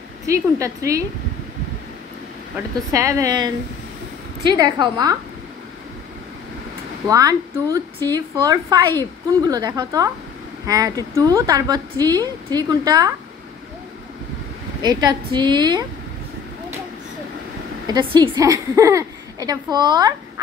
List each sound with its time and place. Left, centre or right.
0.3 s a woman's voice: centre
2.5 s a woman's voice: centre
7.1 s a woman's voice: centre
14.8 s a woman's voice: centre
18.1 s a woman's voice: centre